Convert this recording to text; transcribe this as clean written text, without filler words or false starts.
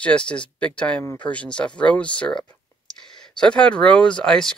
just is big time Persian stuff. Rose syrup. So I've had rose ice